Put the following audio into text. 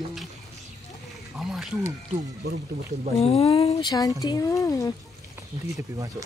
Mama tu baru betul-betul baju. Oh, cantik. Nanti kita pergi masuk.